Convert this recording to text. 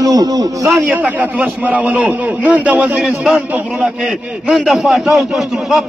ځان یې طاقتور شمارولو. نن د وزیرستان په غرونه کې، نن د فاټا او پښتونخوا.